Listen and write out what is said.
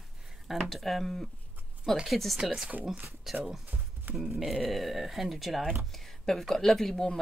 And well, the kids are still at school till end of July, but we've got lovely warm